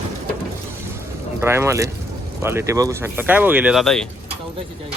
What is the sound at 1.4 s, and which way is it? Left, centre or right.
Speech, centre.